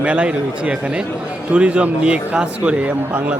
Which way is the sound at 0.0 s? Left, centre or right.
Centre.